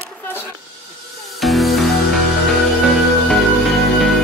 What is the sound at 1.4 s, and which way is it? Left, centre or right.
Music, centre.